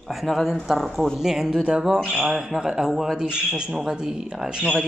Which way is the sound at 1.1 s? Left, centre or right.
Centre.